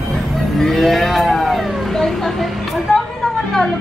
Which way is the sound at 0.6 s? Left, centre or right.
Centre.